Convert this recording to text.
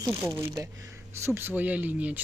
Суповий йде. Суп "Своя лінія".